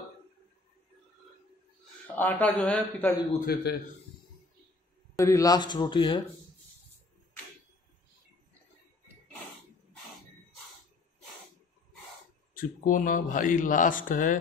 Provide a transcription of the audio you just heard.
आटा जो है पिताजी गूथे थे। मेरी लास्ट रोटी है, चिपको ना भाई, लास्ट है।